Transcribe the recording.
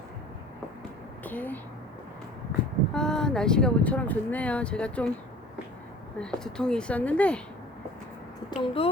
이렇게. 아, 날씨가 모처럼 좋네요. 제가 좀 두통이 있었는데 두통도.